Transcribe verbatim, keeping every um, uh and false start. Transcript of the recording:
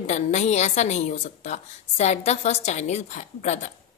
Done. नहीं, ऐसा नहीं हो सकता, said the first Chinese brother.